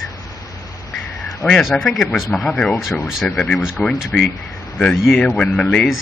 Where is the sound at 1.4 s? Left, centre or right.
Left.